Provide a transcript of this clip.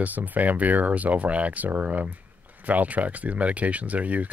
Some Famvir or Zovirax or Valtrex, these medications that are used.